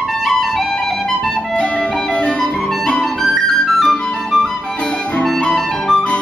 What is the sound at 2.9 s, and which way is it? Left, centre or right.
Clarinet, centre.